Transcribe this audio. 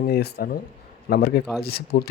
మీద ఇస్తాను. నెంబర్కి కాల్ చేసి పూర్తి.